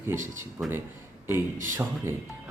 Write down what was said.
এসেছি বলে এই শহরে।